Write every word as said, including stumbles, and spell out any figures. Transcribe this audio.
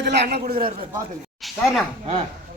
இதுல அண்ணன் கொடுக்குறாரு பாரு, பாத்துங்க சார்ண்ணா. ஆ.